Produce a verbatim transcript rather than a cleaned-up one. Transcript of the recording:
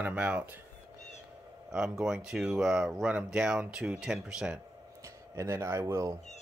Them out. I'm going to uh, run them down to ten percent, and then I will.